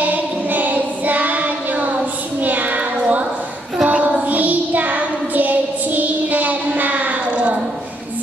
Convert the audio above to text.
Biegnę za nią śmiało, powitam dziecinę małą.